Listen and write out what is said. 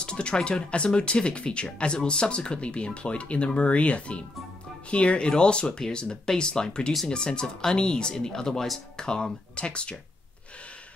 To the tritone as a motivic feature, as it will subsequently be employed in the Maria theme. Here it also appears in the bass line, producing a sense of unease in the otherwise calm texture.